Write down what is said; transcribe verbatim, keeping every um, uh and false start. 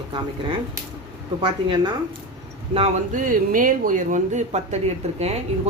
காமிக்கிறேன். இப்போ பார்த்தீங்கன்னா நான் வந்து மேல் ஒயர் வந்து பத்தடி எடுத்திருக்கேன். இது.